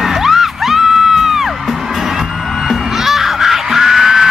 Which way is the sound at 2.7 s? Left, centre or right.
Centre.